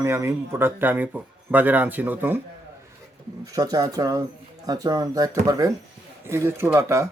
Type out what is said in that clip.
আমি প্রোডাক্টটা আমি বাজারে আনছি নতুন। সচরাচর আচরণ দেখতে পারবেন। এই যে চুলাটা।